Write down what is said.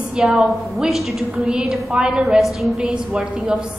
Yao wished to create a final resting place worthy of